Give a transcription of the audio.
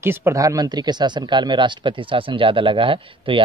किस प्रधानमंत्री के शासनकाल में राष्ट्रपति शासन ज़्यादा लगा है? तो।